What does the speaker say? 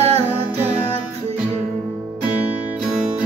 I died for you.